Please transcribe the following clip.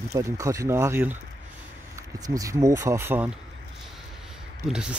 Bei den Cortinarien. Jetzt muss ich Mofa fahren. Und das ist